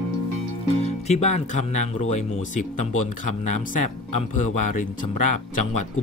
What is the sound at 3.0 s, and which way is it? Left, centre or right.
Speech, left.